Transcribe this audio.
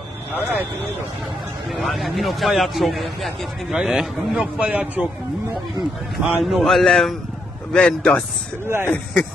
Alright, you know. No fire truck. Right? Eh? No fire truck, nothing. I know. All them Ventus. Like.